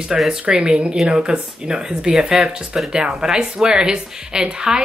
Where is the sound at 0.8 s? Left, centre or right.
Centre.